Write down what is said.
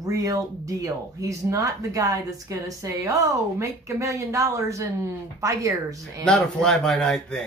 Real deal. He's not the guy that's going to say, oh, make $1 million in 5 years. And not a fly-by-night thing.